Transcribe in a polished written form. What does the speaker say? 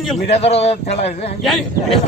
ಮೀಡಿಯಾದವ್ರು ಅಂತ ಹೇಳ.